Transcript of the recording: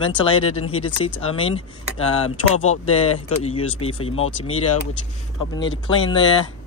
Ventilated and heated seats, I mean. 12 volt there, got your USB for your multimedia, which probably need to clean there.